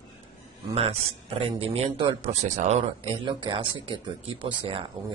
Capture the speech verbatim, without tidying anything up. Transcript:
Más rendimiento del procesador es lo que hace que tu equipo sea un